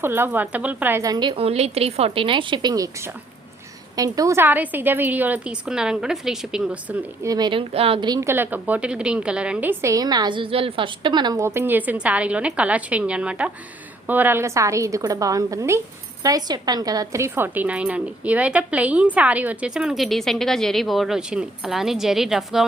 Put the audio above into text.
Full of worthable price అండి. Only 349, shipping extra. And two saris ఇదే వీడియోలో తీసుకున్నారనుకుంటే free shipping వస్తుంది. ఇది maroon green colour, bottle green colour అండి. Same as usual first మనం open చేసిన శారీలోనే కలర్ చేంజ్ అనమాట. ఓవరాల్గా శారీ ఇది కూడా బాగుంటుంది. ప్రైస్ చెప్పాను కదా, 349 అండి. ఇవైతే ప్లెయిన్ శారీ వచ్చేసి మనకి డీసెంట్గా జరీ బోర్డర్ వచ్చింది. అలానే జరీ రఫ్గా.